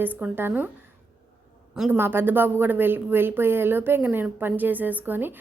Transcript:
చేసుకుంటాను. ఇంక మా పెద్ద బాబు కూడా వెళ్ళిపోయేలోపే ఇంక నేను పని చేసేసుకొని.